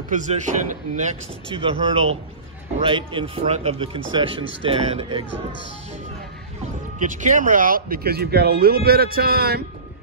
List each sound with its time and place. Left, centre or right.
0.1 s a man's voice: right
7.0 s speech: right